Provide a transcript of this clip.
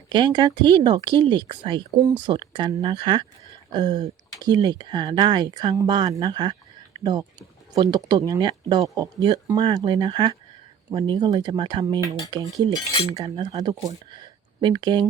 แกงกะทิดอกขี้เหล็กใส่กุ้งสดกันนะคะ ขี้เหล็กหาได้ข้างบ้านนะคะ ดอกฝนตกๆอย่างเนี้ย ดอกออกเยอะมากเลยนะคะ วันนี้ก็เลยจะมาทำเมนูแกงขี้เหล็กกินกันนะคะ ทุกคน เป็นแกง